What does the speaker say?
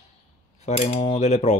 Faremo delle prove.